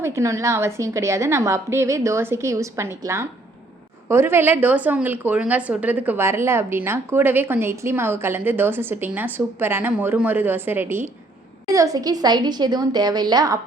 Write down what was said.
வைக்கணும்லாம் அவசியம் கிடையாது. நம்ம அப்படியே தோசைக்கு யூஸ் பண்ணிக்கலாம். ஒருவேளை தோசை உங்களுக்கு ஒழுங்காக சுடுறதுக்கு வரல அப்படின்னா கூடவே கொஞ்சம் இட்லி மாவு கலந்து தோசை சுட்டிங்கன்னா சூப்பரான மொறு மொறு தோசை ரெடி. தோசைக்கு சைட் டிஷ் எதுவும் தேவையில்லை.